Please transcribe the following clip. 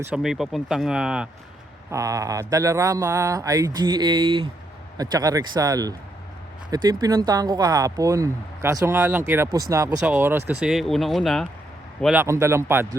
Sa may papuntang Dollarama, IGA at saka Rexall. Ito yung pinuntahan ko kahapon. Kaso nga lang kinapos na ako sa oras kasi unang-una wala akong dalang padlock.